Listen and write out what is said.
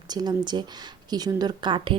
ভাবছিলাম যে কি সুন্দর কাঠের।